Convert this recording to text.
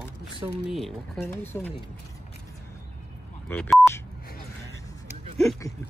That's so mean. What kind are you so mean? Little bitch.